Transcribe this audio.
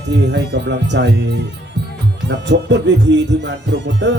ที่ให้กำลังใจ นักชกบนเวทีทีมงานโปรโมเตอร์